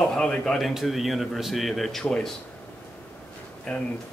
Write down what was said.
How they got into the university of their choice. And